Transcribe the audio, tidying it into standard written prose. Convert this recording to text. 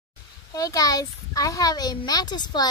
Hey guys, I have a mantisfly